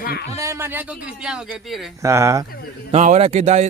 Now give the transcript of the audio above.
Una de maníaco cristiano que tire. Ajá. No, ahora que